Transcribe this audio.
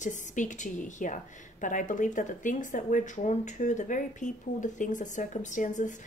to speak to you here. But I believe that the things that we're drawn to, the very people, the things, the circumstances